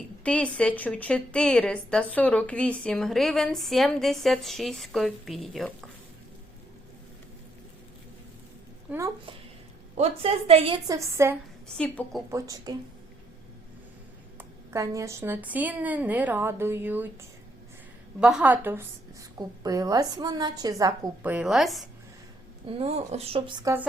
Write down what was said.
1448 гривень 76 копійок. Ну, оце, здається, все. Всі покупочки. Звісно, ціни не радують. Багато скупилась вона чи закупилась. Ну, щоб сказати.